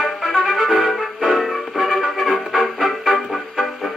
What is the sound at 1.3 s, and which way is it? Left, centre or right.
Music, centre.